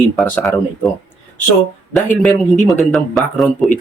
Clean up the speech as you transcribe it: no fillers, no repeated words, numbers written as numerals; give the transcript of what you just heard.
Para sa araw na ito. So, dahil merong hindi magandang background po.